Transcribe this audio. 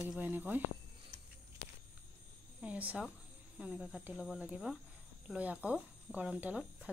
লাগিব এনেকৈ। এই চাওক, এনেকৈ কাটি ল'ব লাগিব। লৈ আকৌ গৰম তেলত।